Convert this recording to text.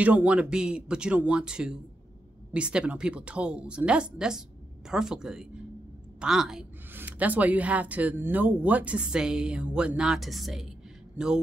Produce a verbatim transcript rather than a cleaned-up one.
You don't want to be, but you don't want to be stepping on people's toes. And that's, that's perfectly fine. That's why you have to know what to say and what not to say. Know